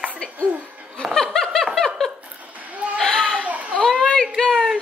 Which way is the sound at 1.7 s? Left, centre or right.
Centre.